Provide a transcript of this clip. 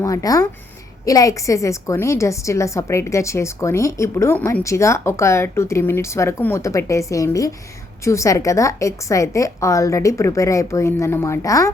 ఇలా ఎగ్స్ వేసేసుకొని జస్ట్ ఇలా సపరేట్గా చేసుకొని ఇప్పుడు మంచిగా ఒక 2-3 మినిట్స్ వరకు మూత పెట్టేసేయండి. చూసారు కదా, ఎగ్స్ అయితే ఆల్రెడీ ప్రిపేర్ అయిపోయిందన్నమాట.